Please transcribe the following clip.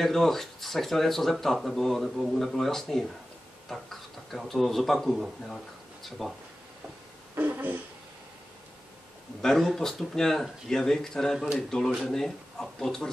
Někdo se chtěl něco zeptat, nebo mu nebylo jasný, tak já to zopakuju nějak třeba. Beru postupně jevy, které byly doloženy a potvrzeny.